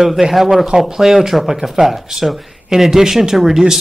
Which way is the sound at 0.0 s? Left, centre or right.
Centre.